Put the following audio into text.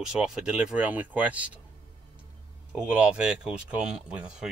Also offer delivery on request. All our vehicles come with a